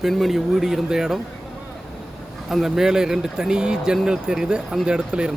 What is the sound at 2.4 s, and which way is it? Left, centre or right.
Speech, centre.